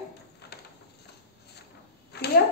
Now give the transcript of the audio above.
Clear?